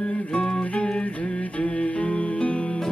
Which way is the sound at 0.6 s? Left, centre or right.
Left.